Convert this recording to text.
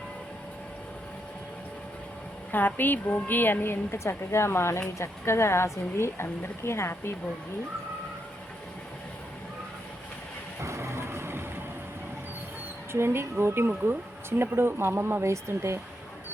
Happy Bhogi అని ఎంత చక్కగా మానవి చక్కగా రాసింది. అందరికీ హ్యాపీ భోగి. చూడండి గోటి ముగ్గు చిన్నప్పుడు మా అమ్మమ్మ వేస్తుంటే.